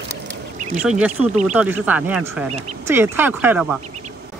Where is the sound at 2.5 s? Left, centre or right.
Right.